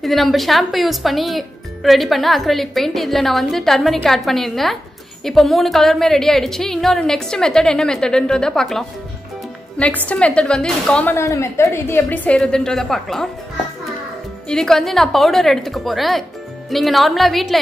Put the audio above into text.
இது நம்ம shampoo use பண்ணி ரெடி பண்ண அக்ரலிக் பெயிண்ட். இதில் நான் வந்து டர்மரிக் ஆட் பண்ணியிருந்தேன். இப்போ 3 கலருமே ரெடி ஆகிடுச்சு. இன்னொரு நெக்ஸ்ட் மெத்தட் என்ன மெத்தடுன்றதை பார்க்கலாம். நெக்ஸ்ட் மெத்தட் வந்து இது காமனான மெத்தட். இது எப்படி செய்கிறதுன்றதை பார்க்கலாம். இதுக்கு வந்து நான் பவுடர் எடுத்துக்க போகிறேன். நீங்கள் நார்மலாக வீட்டில்